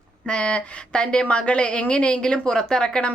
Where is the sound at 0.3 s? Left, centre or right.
Left.